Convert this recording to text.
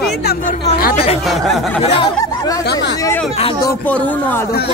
Invitan, por favor. Mira, cama, al 2x1, al 2x1.